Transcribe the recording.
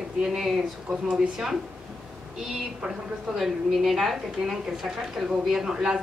Tiene su cosmovisión y, por ejemplo, esto del mineral que tienen que sacar, que el gobierno, las